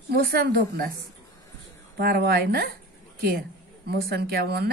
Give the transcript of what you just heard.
موسن دوٚپنس، پرواے نہٕ کینٛہہ۔ موسن کیٛاہ ووٚننس؟